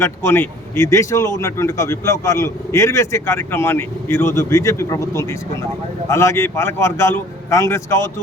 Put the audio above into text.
కట్టుకొని ఈ దేశంలో ఉన్నటువంటి ఒక విప్లవకారులను ఏరివేసే కార్యక్రమాన్ని ఈరోజు బీజేపీ ప్రభుత్వం తీసుకున్నది. అలాగే పాలక వర్గాలు కాంగ్రెస్ కావచ్చు,